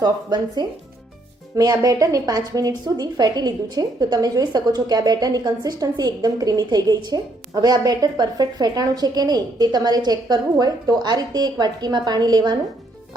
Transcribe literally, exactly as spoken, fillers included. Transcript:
Soft બનશે. મેં આ બેટરને પાંચ મિનિટ સુધી ફેટી લીધું છે, તો તમે જોઈ શકો છો કે આ બેટરની કન્સિસ્ટન્સી એકદમ ક્રીમી થઈ ગઈ છે. હવે આ બેટર પરફેક્ટ ફેટાણું છે કે નહીં તે તમારે ચેક કરવું હોય તો આ રીતે એક વાટકીમાં પાણી લેવાનું.